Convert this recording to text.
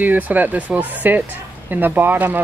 Do so that this will sit in the bottom of